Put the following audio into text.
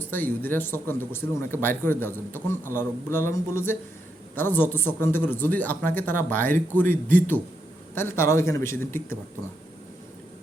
ইহুদিরা চক্রান্ত করছিল ওনাকে বাইর করে দেওয়ার জন্য। তখন আল্লাহ রব্বুল আলামিন বলল যে তারা যত চক্রান্ত করে যদি আপনাকে তারা বাইর করে দিত তাহলে তারাও এখানে বেশি দিন টিকতে পারতো না।